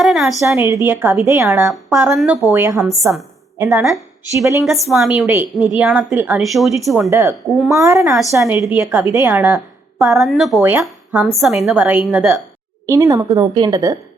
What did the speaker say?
കുമാരനാശാൻ എഴുതിയ കവിതയാണ് പറന്നുപോയ ഹംസം. എന്താണ്? ശിവലിംഗസ്വാമിയുടെ നിര്യാണത്തിൽ അനുശോചിച്ചുകൊണ്ട് കുമാരനാശാൻ എഴുതിയ കവിതയാണ് പറന്നുപോയ ഹംസം എന്ന് പറയുന്നത്. ഇനി നമുക്ക് നോക്കേണ്ടത്